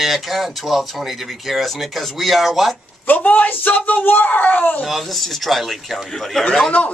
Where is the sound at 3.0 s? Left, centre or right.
Left.